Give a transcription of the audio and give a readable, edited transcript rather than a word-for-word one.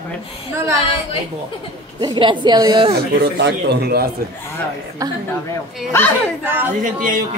No la ve. Desgraciado yo. El puro tacto lo hace. Así sentía yo que.